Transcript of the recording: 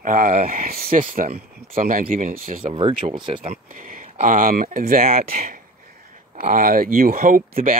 system, sometimes even it's just a virtual system, that you hope the